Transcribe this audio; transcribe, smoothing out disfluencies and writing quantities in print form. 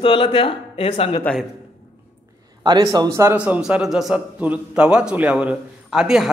त्या हे सांगत आहेत. अरे संसार संसार जसा तवा चुल्यावर आधी.